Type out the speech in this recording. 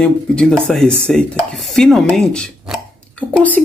Tempo pedindo essa receita que finalmente eu consegui.